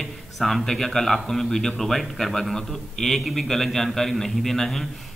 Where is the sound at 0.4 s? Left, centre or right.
Centre.